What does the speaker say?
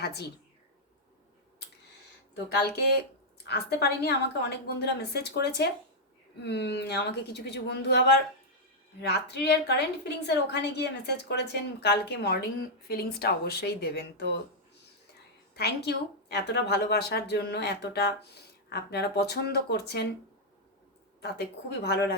হাজির। তো কালকে আসতে পারিনি, আমাকে অনেক বন্ধুরা মেসেজ করেছে। আমাকে কিছু কিছু বন্ধু আবার রাত্রির কারেন্ট ফিলিংসের ওখানে গিয়ে মেসেজ করেছেন, কালকে মর্নিং ফিলিংসটা অবশ্যই দেবেন। তো thank you এতটা ভালোবাসার জন্য, এতটা আপনারা পছন্দ করছেন, তাতে খুবই ভালো লাগে।